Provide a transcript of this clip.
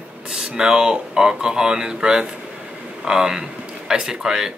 Smell alcohol in his breath. I stayed quiet.